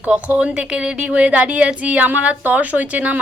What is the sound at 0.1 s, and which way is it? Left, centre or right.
A woman's voice, centre.